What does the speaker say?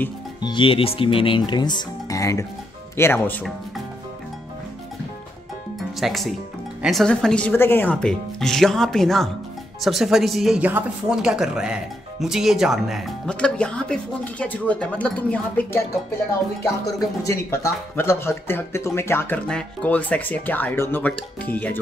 ये रही इसकी main entrance and ये रहा washroom, sexy. And सबसे फनी चीज पता है क्या, यहाँ पे ना सबसे फनी चीज है, यहाँ पे फोन क्या कर रहा है मुझे ये जानना है। मतलब यहाँ पे फोन की क्या जरूरत है, मतलब तुम यहाँ पे क्या गप्पे लड़ाओगे क्या करोगे मुझे नहीं पता। मतलब हगते हगते तुम्हें क्या करना है, कॉल सेक्स या क्या, I don't know, but ठीक है जो।